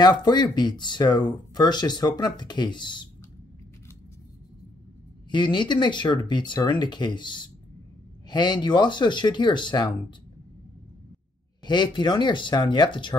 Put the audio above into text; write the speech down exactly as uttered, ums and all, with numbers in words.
Now for your Beats, so first just open up the case. You need to make sure the Beats are in the case. And you also should hear a sound. Hey, if you don't hear a sound, you have to charge.